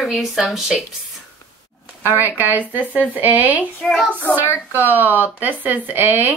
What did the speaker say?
Review some shapes. Alright guys, this is a circle. This is a